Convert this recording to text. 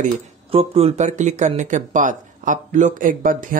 Crop tool पर click करने के बाद आप लोग एक बार ध्यान।